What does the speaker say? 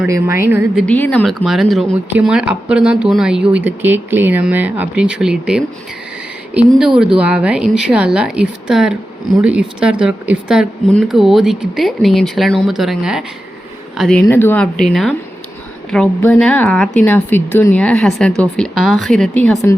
நம்மளுடைய மைண்ட் வந்து திடீர்னு நம்மளுக்கு மறந்துடும். முக்கியமான அப்புறம் தான் தோணும், ஐயோ இதை கேட்கலையே நம்ம அப்படின்னு சொல்லிட்டு. இந்த ஒரு துவாவை இன்ஷா அல்லாஹ் இஃப்தார் முன்னுக்கு ஓதிக்கிட்டு நீங்கள் இன்ஷா அல்லாஹ் நோம்பு திறங்க. அது என்ன துவா அப்படின்னா, ரப்பனா ஆத்தினா ஃபித்துன்யா ஹசனத் வஃபில் ஆஹிரத்தி ஹசனத்.